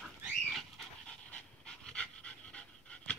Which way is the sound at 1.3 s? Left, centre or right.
Centre.